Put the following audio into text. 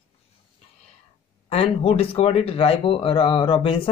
And who discovered it? Robinson.